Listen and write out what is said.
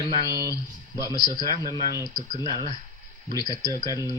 Memang buat masa sekarang memang terkenal lah. Boleh katakan.